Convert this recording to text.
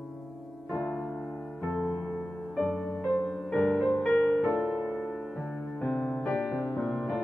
(no speech)